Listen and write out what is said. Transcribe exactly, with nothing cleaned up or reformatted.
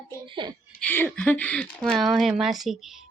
હે માસી.